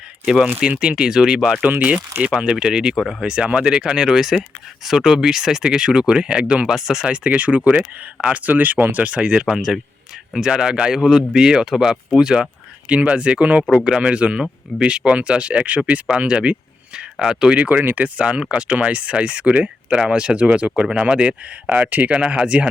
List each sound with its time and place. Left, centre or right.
0.8 s speech: centre
2.9 s speech: centre
3.2 s speech: centre
7.3 s speech: right
9.5 s speech: centre
17.6 s speech: right
22.2 s speech: centre